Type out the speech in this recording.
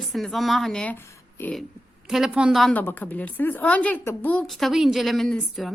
Ama hani telefondan da bakabilirsiniz. Öncelikle bu kitabı incelemenizi istiyorum.